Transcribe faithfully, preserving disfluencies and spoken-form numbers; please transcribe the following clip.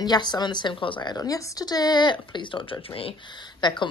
Yes, I'm in the same clothes I had on yesterday. Please don't judge me. They're comfy.